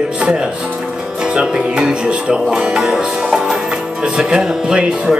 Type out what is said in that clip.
Obsessed, something you just don't want to miss. It's the kind of place where